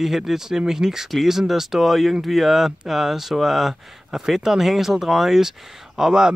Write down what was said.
Ich hätte jetzt nämlich nichts gelesen, dass da irgendwie so ein Fettanhängsel dran ist. Aber